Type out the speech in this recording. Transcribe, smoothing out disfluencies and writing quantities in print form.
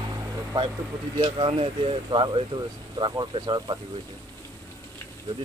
পাইপটো পুতি দিয়াৰ কাৰণে এতিয়া এইটো ট্ৰাকৰ প্ৰেছাৰত ফাটি গৈছে। যদি।